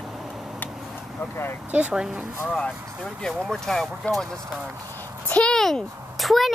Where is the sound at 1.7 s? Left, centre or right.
Centre.